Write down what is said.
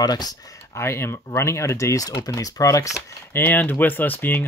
Products. I am running out of days to open these products, and with us being